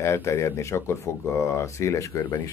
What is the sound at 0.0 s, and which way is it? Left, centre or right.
Speech, left.